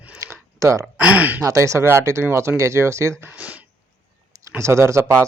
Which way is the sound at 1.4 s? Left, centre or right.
Right.